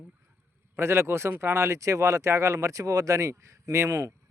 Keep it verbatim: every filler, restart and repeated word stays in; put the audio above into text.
ప్రజల కోసం ప్రాణాలు ఇచ్చే వాళ్ళ త్యాగాలు మర్చిపోవద్దని మేము.